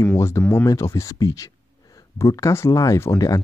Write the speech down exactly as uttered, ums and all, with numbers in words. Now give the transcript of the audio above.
Was the moment of his speech, broadcast live on the.